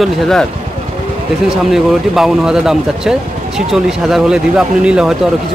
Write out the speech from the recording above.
40,000। দেখছেন সামনে গরুটি 52,000 দাম চাচ্ছে, 46,000 হলে দিবে। আপনি নিলে হয়তো আরও কিছু।